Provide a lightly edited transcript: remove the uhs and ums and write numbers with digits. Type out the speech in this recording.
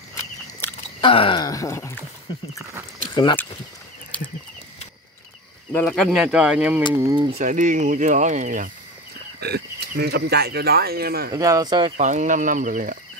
Cái nắp. Đây là căn nhà cho anh em mình sẽ đi ngủ chỗ đó nha. Mình cắm trại chỗ đó anh em ạ. Cái nhà nó xây khoảng 5 năm rồi ạ.